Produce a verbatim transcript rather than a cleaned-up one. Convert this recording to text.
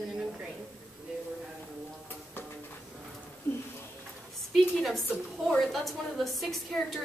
Green. Speaking of support, that's one of the six characteristics.